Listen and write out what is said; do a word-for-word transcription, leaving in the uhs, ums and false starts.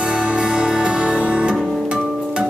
(no speech)